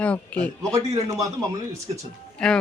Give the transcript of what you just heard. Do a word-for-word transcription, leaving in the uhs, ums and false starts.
Okay. ఒకటి రెండు మాత్రం మమ్మల్ని ఇసుకించదు.